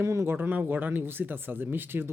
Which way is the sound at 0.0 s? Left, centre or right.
Right.